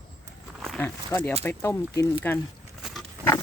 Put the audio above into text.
อ่ะก็เดี๋ยวไปต้มกินกัน